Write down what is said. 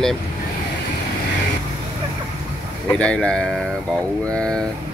Em. Thì đây là bộ.